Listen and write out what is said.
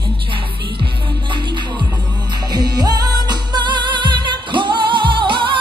And traffic from Antipolo. Kaya naman ako.